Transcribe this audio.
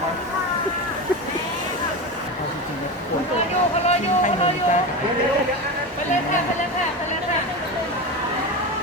เอาจริงๆนะทุกคน ที่ให้โมนิก้ากับ ไปเลยค่ะไปเลยค่ะไปเลยค่ะ.